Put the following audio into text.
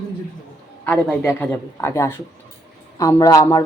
আরে ভাই দেখা যাবে, আগে আসুক। আমরা আমার।